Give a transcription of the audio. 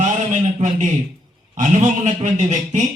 అపారమైనటువంటి అనుభవం ఉన్నటువంటి వ్యక్తి.